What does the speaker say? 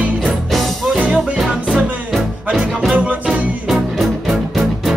Pojď obejmem zemi a nikam neuletí.